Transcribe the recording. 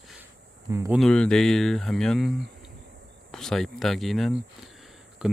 오늘 내일 하면 부사 잎따기는.